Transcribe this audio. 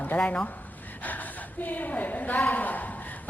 ก็ได้เนาะ ได้ค่ะ